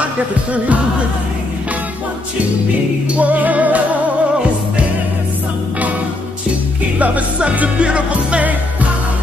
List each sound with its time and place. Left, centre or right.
3.2 s music: right
7.0 s music: right